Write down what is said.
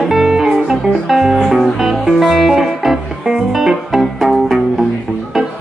(no speech)